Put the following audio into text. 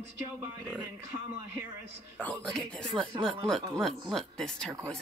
Joe Biden and Kamala Harris. Oh, look at this. Look, look, look, look, look. This turquoise.